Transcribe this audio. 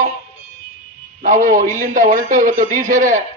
ನಾವು ಇಲ್ಲಿಂದ ಹೊರಟು ಇವತ್ತು ಡಿ ಸೇರೆ.